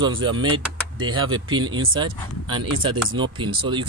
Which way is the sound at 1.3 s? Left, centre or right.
Centre.